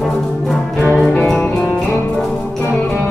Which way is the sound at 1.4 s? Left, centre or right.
Left.